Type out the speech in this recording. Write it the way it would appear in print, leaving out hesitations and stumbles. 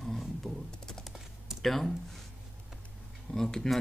Bottom कितना?